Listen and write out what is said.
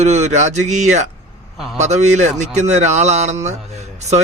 ഒരു രാജകീയ പദവിയിൽ നിൽക്കുന്ന ഒരാളാണെന്ന്.